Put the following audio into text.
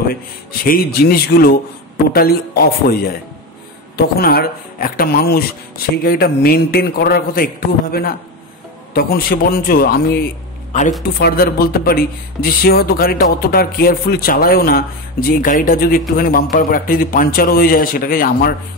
হবে, সেই জিনিসগুলো টোটালি অফ হয়ে যায়। তখন আর একটা মানুষ সেই গাড়িটা মেনটেন করার কথা একটুও ভাবে না। তখন সে বরঞ্চ, আমি আরেকটু ফার্দার বলতে পারি যে সে হয়তো গাড়িটা অতটা আর কেয়ারফুলি চালায়ও না, যে গাড়িটা যদি একটুখানি বাম্পার পর একটা যদি পাঞ্চারও হয়ে যায়, সেটাকে আমার